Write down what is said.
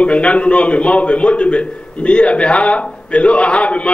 Ɓe nganndunomi mawɓe moƴƴuɓe, mi yiya ɓe haa ɓe lo'a haa ɓe.